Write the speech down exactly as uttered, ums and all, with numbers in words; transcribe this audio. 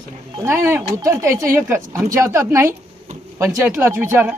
नाही नाही, उत्तर त्याचं एकच, आमच्या हातात नाही, पंचायतलाच विचारा.